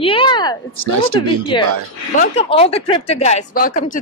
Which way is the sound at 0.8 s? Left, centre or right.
Right.